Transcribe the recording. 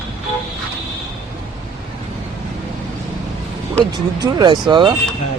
পুরো ঝুরঝুরে রাইস দাদা। হ্যাঁ।